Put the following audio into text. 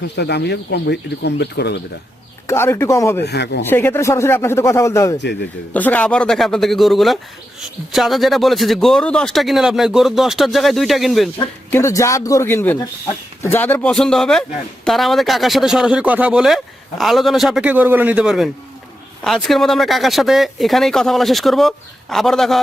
সস্তা দাম হিসাবে কম, একটু কম বেট করা যাবে এটা। আর একটু কম হবে। হ্যাঁ, কম হবে। সেই ক্ষেত্রে সরাসরি আপনার সাথে কথা বলতে হবে। জি জি জি। দর্শক, আবারও দেখা আপনাদেরকে গরুগুলো। চাচা যেটা বলেছে যে গরু 10টা কিনে লাভ নাই, গরু 10টার জায়গায় 2টা কিনবেন, কিন্তু জাত গরু কিনবেন। যাদের পছন্দ হবে তারা আমাদের কাকার সাথে সরাসরি কথা বলে আলোচনা সাপেক্ষে গরুগুলো নিতে পারবেন। আজকের মতো আমরা কাকার সাথে এখানেই কথা বলা শেষ করব। আবার দেখা।